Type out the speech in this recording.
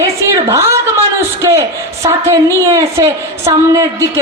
বেশিরভাগ মানুষকে সাথে নিয়ে এসে সামনের দিকে।